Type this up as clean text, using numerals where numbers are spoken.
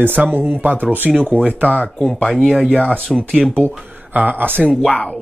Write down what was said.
Comenzamos un patrocinio con esta compañía ya hace un tiempo. Hacen wow.